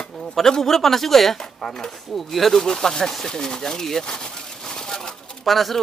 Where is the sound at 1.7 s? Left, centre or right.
Centre.